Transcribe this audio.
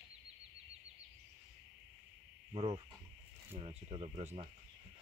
Mrówki. Nie wiem, czy to dobry znak.